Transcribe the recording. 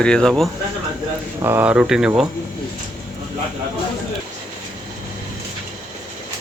বেরিয়ে যাব, রুটি নেব।